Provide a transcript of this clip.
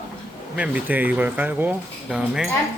맨 밑에 이걸 깔고 그 다음에.